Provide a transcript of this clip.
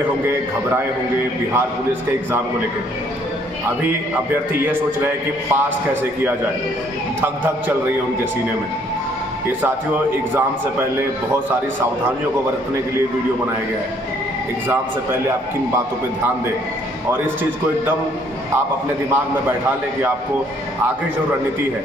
होंगे, घबराए होंगे बिहार पुलिस के एग्ज़ाम को लेकर। अभी अभ्यर्थी ये सोच रहे हैं कि पास कैसे किया जाए, धक धक चल रही है उनके सीने में। ये साथियों, एग्ज़ाम से पहले बहुत सारी सावधानियों को बरतने के लिए वीडियो बनाया गया है। एग्ज़ाम से पहले आप किन बातों पे ध्यान दें और इस चीज़ को एकदम आप अपने दिमाग में बैठा लें कि आपको आगे जो रणनीति है।